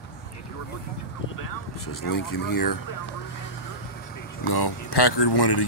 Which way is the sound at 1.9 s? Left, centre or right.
Left.